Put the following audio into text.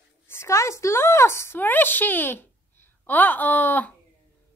Sky's lost. Where is she? Uh-oh.